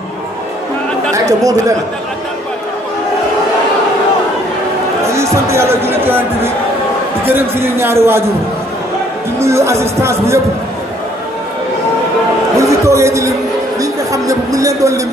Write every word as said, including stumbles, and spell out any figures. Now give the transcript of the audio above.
Ayca Modou dem. Dañuy sant Yàlla, julli ci Yonent bi, di gërëm suñu ñaari waajur, di nuyu assistance bi yëpp. Buñ fi toogee di lim liñ ko xam ñëpp, buñ leen doon lim.